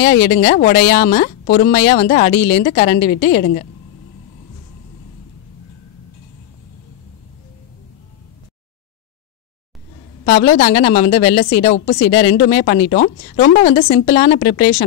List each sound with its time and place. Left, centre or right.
0.0 s a woman's voice: left
10.2 s a woman's voice: left